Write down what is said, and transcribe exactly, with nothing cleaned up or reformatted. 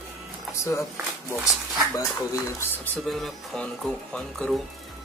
सो अब बॉक्स की बात हो गई। अब सबसे पहले मैं फ़ोन को ऑन करूँ।